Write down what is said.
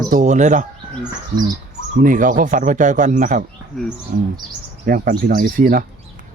ตัวเลยเนาะ มื้อนี้ก็เอาความฝันพ่อจ่อยก่อนนะครับ แบ่งปันพี่น้องเอฟซีเนาะ